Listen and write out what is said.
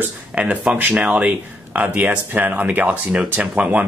And the functionality of the S Pen on the Galaxy Note 10.1.